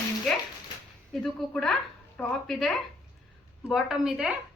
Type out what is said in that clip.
ನಿಮಗೆ. ಇದಕ್ಕೂ ಕೂಡ ಟಾಪ್ ಇದೆ, ಬಾಟಮ್ ಇದೆ.